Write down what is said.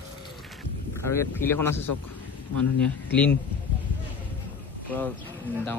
আৰু ইয়াত ফিল্ড এখন আছে, চাওক ইমান ধুনীয়া ক্লিন, পূৰা ডাঙৰ।